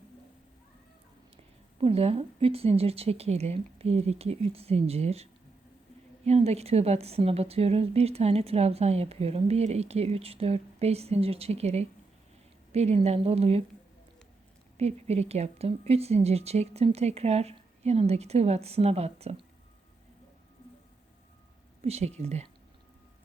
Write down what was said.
Burada 3 zincir çekelim. 1 2 3 zincir. Yanındaki tığ battısına batıyoruz. Bir tane trabzan yapıyorum. 1 2 3 4 5 zincir çekerek belinden dolayıp bir pipirik yaptım. 3 zincir çektim, tekrar yanındaki tığ battısına battım. Bu şekilde.